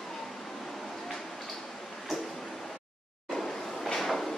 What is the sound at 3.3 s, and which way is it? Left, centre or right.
Vehicle, centre.